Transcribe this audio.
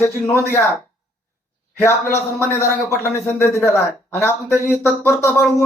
त्याची नोंद घ्या. हे आपल्याला सन्मान्य जरांगे पाटलांनी संदेश दिलेला आहे आणि आपण त्याची तत्परता बाळगून.